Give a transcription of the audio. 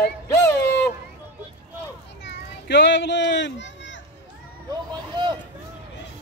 Go! Go, Evelyn! Go, Micah!